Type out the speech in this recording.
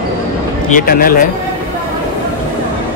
ये टनल है।